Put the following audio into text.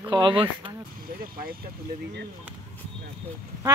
অবস্থা। পাইপটা তুলে দিয়েছে।